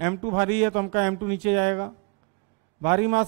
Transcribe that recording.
M2 भारी है तो हमका M2 नीचे जाएगा। भारी मास।